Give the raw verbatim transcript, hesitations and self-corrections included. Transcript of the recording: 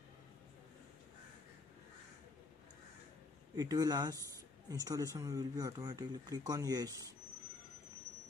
It will ask installation will be automatically. Click on yes.